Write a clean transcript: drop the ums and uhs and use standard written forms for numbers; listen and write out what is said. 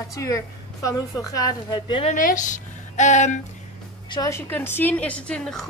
Temperatuur van hoeveel graden het binnen is. Zoals je kunt zien is het in de